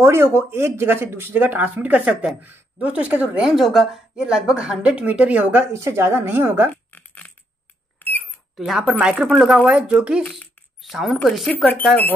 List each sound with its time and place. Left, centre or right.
0.0 s a woman's voice: right
3.3 s speech: centre
4.3 s speech: centre
5.7 s speech: right
6.7 s a sound: left
8.0 s cash register: left
8.5 s speech: centre
9.7 s speech: right
10.8 s a woman's voice: centre
11.5 s speech: left